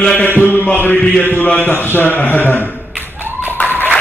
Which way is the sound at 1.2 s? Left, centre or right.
Left.